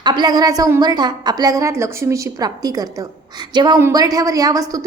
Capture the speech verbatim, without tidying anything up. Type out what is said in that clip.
आपल्या घराचा उंबरठा आपल्या घरात लक्ष्मीची प्राप्ती करतं. जेव्हा उंबरठ्यावर या वस्तू.